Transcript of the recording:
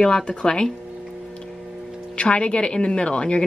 Peel out the clay. Try to get it in the middle, and you're